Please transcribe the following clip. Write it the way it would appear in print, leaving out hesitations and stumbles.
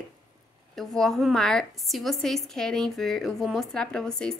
Eu vou arrumar, se vocês querem ver, eu vou mostrar pra vocês.